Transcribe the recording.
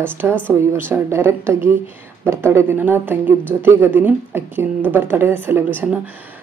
ಕಷ್ಟ. ಸೊ ಈ ವರ್ಷ ಡೈರೆಕ್ಟಾಗಿ ಬರ್ತಡೇ ದಿನನ ತಂಗಿ ಜೊತೆಗೆ ಅದೀನಿ. ಅಕ್ಕಿಂದ ಬರ್ತಡೇ ಸೆಲೆಬ್ರೇಷನ್ನ.